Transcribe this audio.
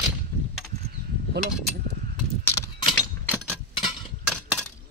खोलो।